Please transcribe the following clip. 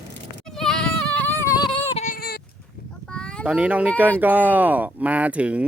ตอนนี้น้องนิกเกิลก็มาถึง